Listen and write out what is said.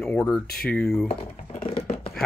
In order to